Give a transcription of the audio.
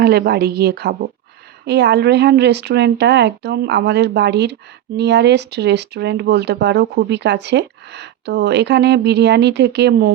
নাহলে বাড়ি গিয়ে খাবো। এই আল রেহান রেস্টুরেন্টটা একদম আমাদের বাড়ির নিয়ারেস্ট রেস্টুরেন্ট বলতে পারো, খুবই কাছে। তো এখানে বিরিয়ানি থেকে।